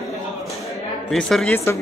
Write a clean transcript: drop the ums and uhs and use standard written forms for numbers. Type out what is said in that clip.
तो ये सर ये सब।